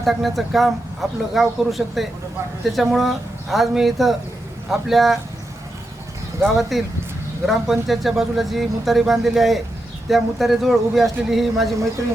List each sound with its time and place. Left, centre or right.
0.0 s speech: centre
6.4 s speech: centre